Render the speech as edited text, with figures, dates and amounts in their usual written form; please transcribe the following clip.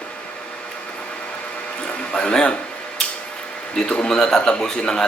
Paano na yan? Dito ko muna tatapusin ang